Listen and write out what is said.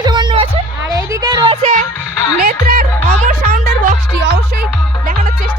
সমান রয়েছে। আর এইদিকে রয়েছে নেত্রার অমর সাউন্ডের বক্সটি, অবশ্যই দেখানোর চেষ্টা।